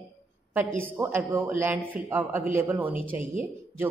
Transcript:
पर इसको land available होनी चाहिए जो।